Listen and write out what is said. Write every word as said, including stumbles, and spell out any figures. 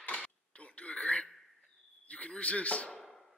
Don't do it, Grant. You can resist.